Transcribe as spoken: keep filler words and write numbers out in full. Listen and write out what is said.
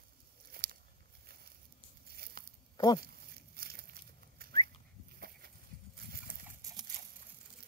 Come on.